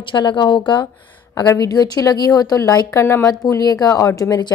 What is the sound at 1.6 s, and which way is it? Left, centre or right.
Speech, left.